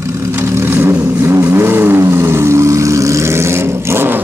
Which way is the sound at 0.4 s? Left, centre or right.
Right.